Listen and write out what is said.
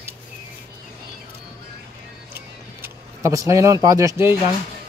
Tapos ngayon naman, Father's Day, yan.